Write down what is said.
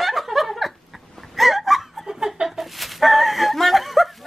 มัน